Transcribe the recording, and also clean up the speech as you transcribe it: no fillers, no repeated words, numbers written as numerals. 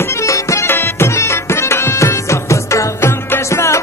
زه خو ستا غم کې شپه.